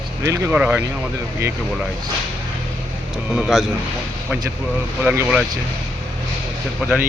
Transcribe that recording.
রেলকে করা হয়নি, আমাদের ইয়েকে বলা হয়েছে। কোনো কাজ হয়নি। পঞ্চায়েত প্রধানকে বলা হয়েছে, পঞ্চায়েত প্রধানই।